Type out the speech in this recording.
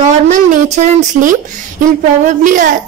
Normal nature and sleep, you'll probably